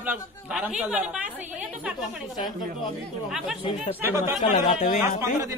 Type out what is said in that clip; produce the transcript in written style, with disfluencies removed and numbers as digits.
धारम चल जाना। ये तो करना पड़ेगा। सबको मटका लगाते हुए यहाँ पे।